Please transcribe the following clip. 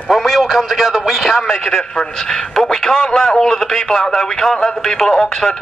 When we all come together, we can make a difference. But we can't let all of the people out there, we can't let the people at Oxford.